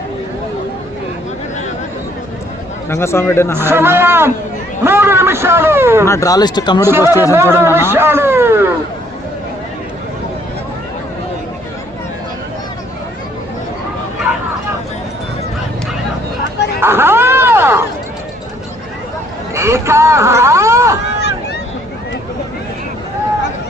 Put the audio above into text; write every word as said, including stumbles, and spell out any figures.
రంగస్వామి రెడ్డి అన్న, హాయ్ అన్న. సమయం మూడు నిమిషాలు. అన్న, draw list community post చేసాను, చూడండి అన్న. నిమిషాలు. ఆహా! ఏకా ఆహా!